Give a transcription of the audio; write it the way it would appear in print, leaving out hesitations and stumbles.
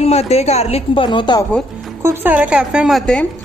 मध्ये गार्लिक बनवत आहोत. खूप साऱ्या कॅफेमध्ये.